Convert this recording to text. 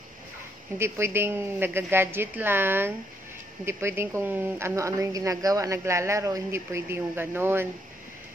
Hindi pwedeng nagagadget lang. Hindi pwedeng kung ano-ano yung ginagawa, naglalaro. Hindi pwede yung ganon.